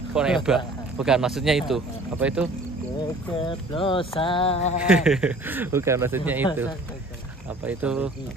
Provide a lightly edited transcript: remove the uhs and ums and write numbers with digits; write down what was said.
Kok nebak? Bukan, maksudnya itu. Apa itu? Keceplosan. Bukan, maksudnya itu. Apa itu?